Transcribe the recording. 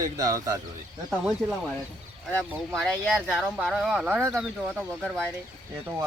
એક દાડો તાર જોડે. તો તમને કેટલા માર્યા? અરે બહુ મારે યાર, જારો બારો એવો હલો ને તમે જોવો તો વગર વાયરે. એ તો.